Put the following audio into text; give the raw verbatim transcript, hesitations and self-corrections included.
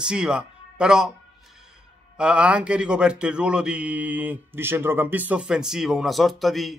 Però ha anche ricoperto il ruolo di, di centrocampista offensivo, una sorta di